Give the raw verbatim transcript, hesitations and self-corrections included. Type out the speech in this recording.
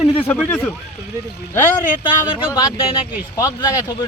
নিজে ছবি উঠেছো? আরে তা আবার কেউ বাদ দেয় নাকি? সব জায়গায় ছবি।